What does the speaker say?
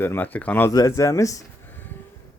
Hörmətli kanal izləyicilərimiz.